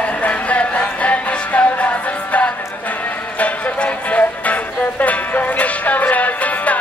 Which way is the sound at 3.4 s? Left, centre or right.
Left.